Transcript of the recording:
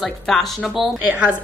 Like fashionable. It has